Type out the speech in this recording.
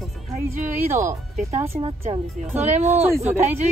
体重移動ベタ足になっちゃうんですよ。それも、そうですよね。体重。